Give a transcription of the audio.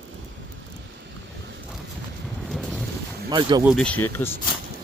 Maybe I will this year, because